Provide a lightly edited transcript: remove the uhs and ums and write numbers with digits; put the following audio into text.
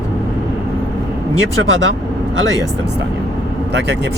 Nie przepadam, ale jestem w stanie. Tak jak nie.